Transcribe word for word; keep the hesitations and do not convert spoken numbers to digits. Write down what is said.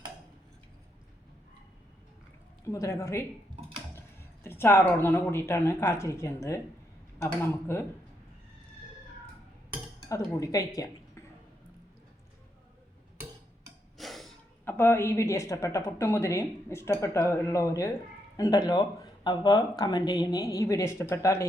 മുതിരക്കറി ഇത്തിരി ചാറോടോട് കൂടിയിട്ടാണ് കാച്ചിരിക്കുന്നത്. അപ്പോൾ നമുക്ക് അതുകൂടി കഴിക്കാം. അപ്പോൾ ഈ വീഡിയോ ഇഷ്ടപ്പെട്ട പുട്ടുമുതിരയും ഇഷ്ടപ്പെട്ട ഉള്ളവർ ഉണ്ടല്ലോ, അപ്പോൾ കമൻറ്റ് ചെയ്യണേ. ഈ വീഡിയോ ഇഷ്ടപ്പെട്ടാൽ.